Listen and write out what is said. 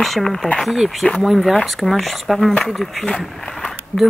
Chez mon papy, et puis au moins il me verra parce que moi je suis pas remontée depuis 2